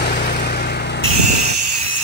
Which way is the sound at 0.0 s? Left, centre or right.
Left.